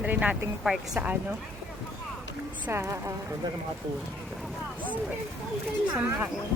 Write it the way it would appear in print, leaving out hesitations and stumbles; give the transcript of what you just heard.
Rin nating park sa ano? Sa Ganda ng mga tour. Saan nga yun?